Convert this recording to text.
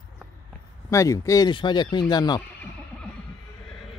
Megyünk, én is megyek minden nap.